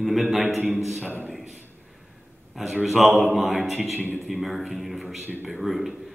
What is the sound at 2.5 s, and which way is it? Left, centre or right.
Speech, centre.